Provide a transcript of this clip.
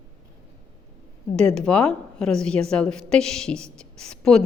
Д2 розв'язали в Т6 з.